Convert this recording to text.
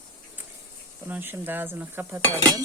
Bunun şimdi ağzını kapatalım.